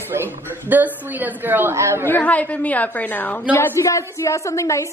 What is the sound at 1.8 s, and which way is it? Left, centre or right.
Speech, right.